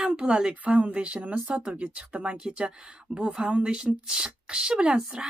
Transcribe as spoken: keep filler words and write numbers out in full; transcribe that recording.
Ampulalik foundationimiz sotuvga chiqdi. Man kecha bu foundation chiqishi bilan.